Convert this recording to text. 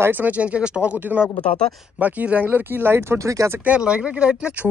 Lights हमने change किया, अगर स्टॉक होती तो मैं आपको बताता। बाकी रैंगलर की लाइट थोड़ी थोड़ी कह सकते हैं, रैंगलर की लाइट ना।